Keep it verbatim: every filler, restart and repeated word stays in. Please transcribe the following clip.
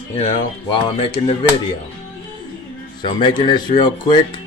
You know, while I'm making the video. So I'm making this real quick.